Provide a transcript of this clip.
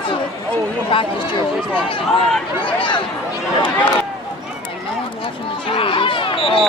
Practice jerseys. Like, no one's watching the cheerleaders.